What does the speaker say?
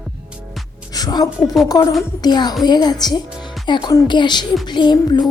সব উপকরণ দেয়া হয়ে গেছে। এখন গ্যাসের ফ্লেম লো।